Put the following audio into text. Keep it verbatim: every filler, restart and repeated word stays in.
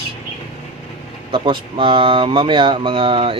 Tapos uh, mamaya mga